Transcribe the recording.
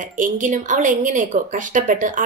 എങ്കിലും അവൾ എങ്ങനെയൊക്കെ കഷ്ടപ്പെട്ട് ആ